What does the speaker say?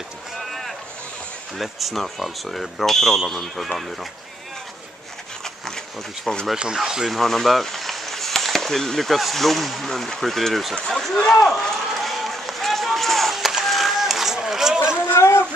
Lite lätt snöfall så det är bra förhållanden för bandy idag. Patrik Spångberg som slår in hörnan där till Lukas Blom, men skjuter i ruset.